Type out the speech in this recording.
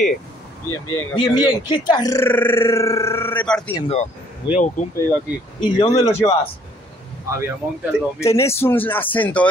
Bien, bien. Bien, bien. ¿Qué estás repartiendo? Voy a buscar un pedido aquí. ¿Y de dónde lo llevas? A Viamonte al 2000. Tenés un acento.